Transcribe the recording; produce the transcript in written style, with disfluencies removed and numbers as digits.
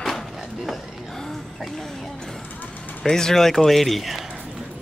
You gotta do it, you know? Pregnant, you gotta do it. Raised her like a lady.